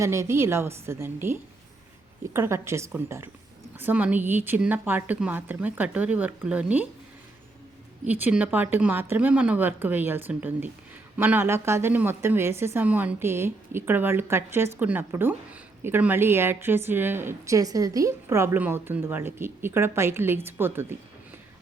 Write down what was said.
అనేది ఇలా వస్తుందండి. ఇక్కడ కట్ చేసుకుంటారు. సో మనం ఈ చిన్న పార్ట్కి మాత్రమే, కటోరీ వర్క్లోని ఈ చిన్న పార్ట్కి మాత్రమే మనం వర్క్ వేయాల్సి ఉంటుంది. మనం అలా కాదని మొత్తం వేసేసాము అంటే ఇక్కడ వాళ్ళు కట్ చేసుకున్నప్పుడు ఇక్కడ మళ్ళీ యాడ్ చేసేది ప్రాబ్లం అవుతుంది వాళ్ళకి. ఇక్కడ పైకి లెగిసిపోతుంది.